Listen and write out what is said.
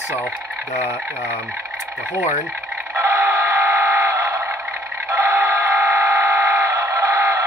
The horn.